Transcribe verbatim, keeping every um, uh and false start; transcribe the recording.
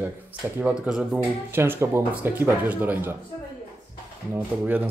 Jak wskakiwał, tylko że był, ciężko było mu wskakiwać, wiesz, do range'a. No to był jeden.